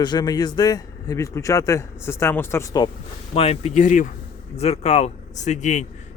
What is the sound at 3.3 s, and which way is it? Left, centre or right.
Speech, left.